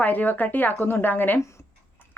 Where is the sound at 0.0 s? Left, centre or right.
Left.